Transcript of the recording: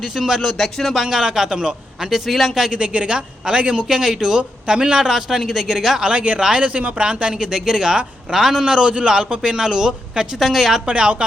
డిసెంబర్లో దక్షిణ బంగాళాఖాతంలో అంటే శ్రీలంకకి దగ్గరగా, అలాగే ముఖ్యంగా ఇటు తమిళనాడు రాష్ట్రానికి దగ్గరగా, అలాగే రాయలసీమ ప్రాంతానికి దగ్గరగా రానున్న రోజుల్లో అల్పపీడనాలు ఖచ్చితంగా ఏర్పడే అవకాశం.